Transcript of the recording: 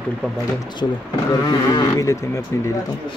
Petrol pump आ गया। तो चलो यार अपने लिए ये भी लेते हैं, मैं अपने ले लेता हूँ।